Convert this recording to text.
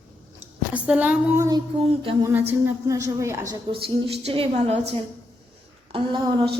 আসসালামু আলাইকুম, কেমন আছেন আপনারা সবাই? আশা করছি নিশ্চয়ই ভালো আছেন। আল্লাহর।